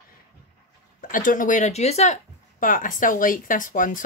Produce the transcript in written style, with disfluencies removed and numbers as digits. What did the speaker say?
I don't know where I'd use it, but I still like this one. So